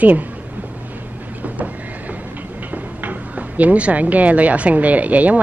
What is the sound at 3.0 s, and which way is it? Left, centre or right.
Speech, right.